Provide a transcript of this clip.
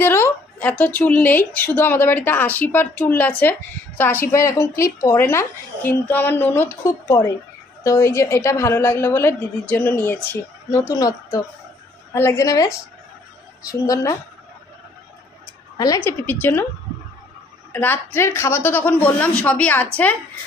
এদেরও এত চুল নেই, শুধু আমাদের বাড়িতে আশিপার চুল আছে। তো আশিপায়ের এখন ক্লিপ পরে না, কিন্তু আমার ননদ খুব পরে। তো এই যে এটা ভালো লাগলো বলে দিদির জন্য নিয়েছি, নতুনত্ব। ভালো লাগছে না? বেশ সুন্দর না? ভালো লাগছে পিপির জন্য। রাত্রের খাবার তো তখন বললাম সবই আছে।